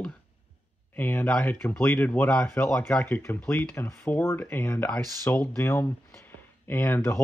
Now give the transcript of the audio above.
And I had completed what I felt like I could complete and afford, and I sold them, and the whole